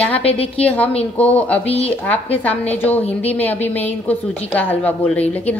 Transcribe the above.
यहाँ पे देखिए हम इनको अभी आपके सामने जो हिंदी में अभी मैं इनको सूजी का हलवा बोल रही हूँ, लेकिन